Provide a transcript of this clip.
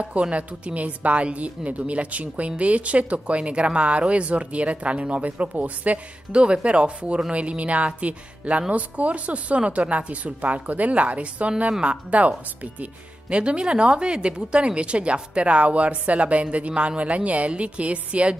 Con Tutti i miei sbagli. Nel 2005 invece toccò ai Negramaro esordire tra le nuove proposte, dove però furono eliminati. L'anno scorso sono tornati sul palco dell'Ariston, ma da ospiti. Nel 2009 debuttano invece gli After Hours, la band di Manuel Agnelli, che si